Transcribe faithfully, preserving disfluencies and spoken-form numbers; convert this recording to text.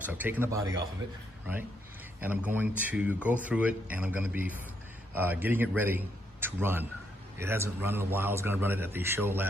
So I've taken the body off of it, right? And I'm going to go through it and I'm gonna be uh, getting it ready to run. It hasn't run in a while. I was gonna run it at the show last.